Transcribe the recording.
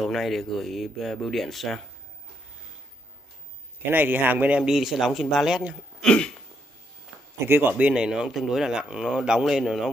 Hôm nay để gửi bưu điện sang. Cái này thì hàng bên em đi thì sẽ đóng trên pallet nhá. Cái quả pin này nó cũng tương đối là nặng, nó đóng lên rồi nó.